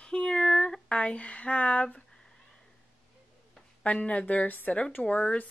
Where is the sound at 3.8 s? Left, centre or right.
Left.